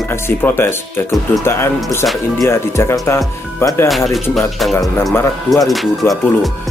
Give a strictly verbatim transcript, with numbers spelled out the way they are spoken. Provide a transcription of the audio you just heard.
Aksi protes ke Kedutaan Besar India di Jakarta pada hari Jumat tanggal enam Maret dua ribu dua puluh.